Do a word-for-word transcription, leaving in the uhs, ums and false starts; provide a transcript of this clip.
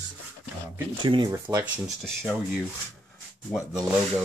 Uh, getting too many reflections to show you what the logo.